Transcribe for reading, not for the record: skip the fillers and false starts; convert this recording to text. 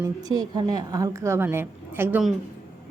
নিচ্ছি। এখানে হালকা মানে একদম।